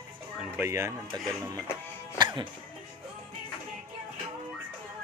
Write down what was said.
Ano ba yan? Ang tagal naman.